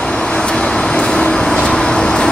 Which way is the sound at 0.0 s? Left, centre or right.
Centre.